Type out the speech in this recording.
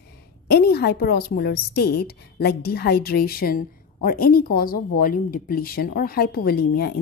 Any hyperosmolar state like dehydration or any cause of volume depletion or hypovolemia in